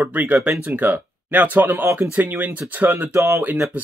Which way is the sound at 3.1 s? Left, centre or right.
Right.